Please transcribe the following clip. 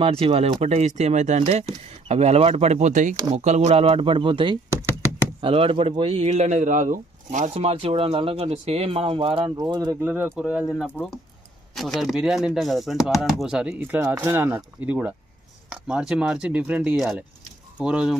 మార్చి ఇవ్వాలి. ఒకటే ఇస్తే ఏమవుతుందంటే అవి అలవాటు పడిపోతాయి, మొక్కలు కూడా అలవాటు పడిపోతాయి. అలవాటు పడిపోయి ఈల్డ్ అనేది రాదు. మార్చి మార్చి ఇవ్వడం వల్ల కొంచెం సేమ్ మనం వారానికి రోజు రెగ్యులర్గా కూరగాయలు తిన్నప్పుడు ఒకసారి బిర్యానీ తింటాం కదా ఫ్రెండ్స్, వారానికి ఒకసారి ఇట్లా అట్లనే అన్నట్టు. ఇది కూడా మార్చి మార్చి డిఫరెంట్గా ఇవ్వాలి. ఓ రోజు.